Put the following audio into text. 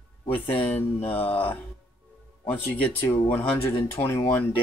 Within, once you get to 121